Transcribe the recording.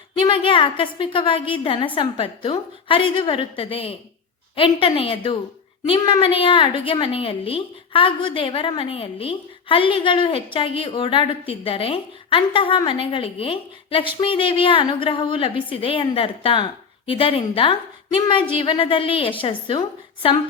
ನಿಮಗೆ ಆಕಸ್ಮಿಕವಾಗಿ ಧನ ಸಂಪತ್ತು ಹರಿದು ಬರುತ್ತದೆ. ಎಂಟನೆಯದು, ನಿಮ್ಮ ಮನೆಯ ಅಡುಗೆ ಮನೆಯಲ್ಲಿ ಹಾಗೂ ದೇವರ ಮನೆಯಲ್ಲಿ ಹಲ್ಲಿಗಳು ಹೆಚ್ಚಾಗಿ ಓಡಾಡುತ್ತಿದ್ದರೆ ಅಂತಹ ಮನೆಗಳಿಗೆ ಲಕ್ಷ್ಮೀದೇವಿಯ ಅನುಗ್ರಹವು ಲಭಿಸಿದೆ ಎಂದರ್ಥ. ಇದರಿಂದ ನಿಮ್ಮ ಜೀವನದಲ್ಲಿ ಯಶಸ್ಸು.